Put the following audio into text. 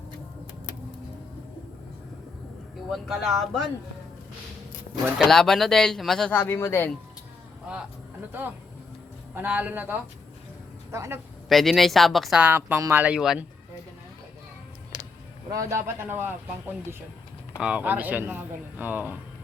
Iwan kalaban. Iwan kalaban no, Del. Masasabi mo din. Ah, ano to? Panalo na to? Tang ano? Pwede na isabak sa pangmalayuan. Pwede na yun, pwede na yun. Pero dapat ano, pang condition. Oo, kondisyon. RL, mga ganun. Oo.